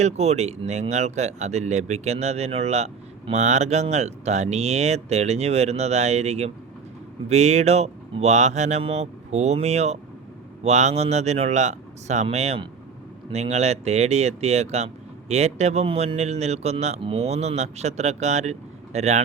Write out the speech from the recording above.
കൂടി നിങ്ങൾക്ക് അത് ലഭിക്കുന്നതിനുള്ള മാർഗങ്ങൾ തനിയെ തെളിഞ്ഞു വരുന്നതായിരിക്കും. വീടോ വാഹനമോ ഭൂമിയോ വാങ്ങുന്നതിനുള്ള സമയം നിങ്ങളെ തേടിയെത്തിയേക്കാം. ഏറ്റവും മുന്നിൽ നിൽക്കുന്ന 3 നക്ഷത്രക്കാരിൽ.